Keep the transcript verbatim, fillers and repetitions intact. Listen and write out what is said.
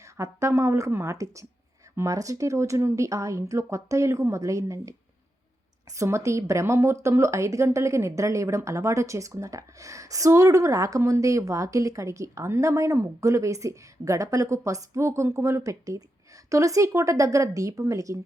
అత్తమామలకు మాటిచ్చింది. మరుసటి రోజు నుండి ఆ ఇంట్లో కొత్త ఎలుగు మొదలైందండి. సుమతి బ్రహ్మముహూర్తంలో ఐదు గంటలకి నిద్ర లేవడం అలవాటు చేసుకుందట. సూర్యుడు రాకముందే వాకిలి కడిగి అందమైన ముగ్గులు వేసి గడపలకు పసుపు కుంకుమలు పెట్టేది. తులసి కోట దగ్గర దీపం వెలిగింది.